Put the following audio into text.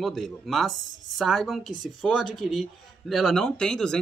Modelo. Mas saibam que se for adquirir, ela não tem 200.